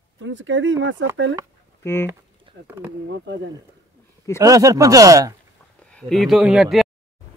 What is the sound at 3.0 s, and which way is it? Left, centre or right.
Speech, right.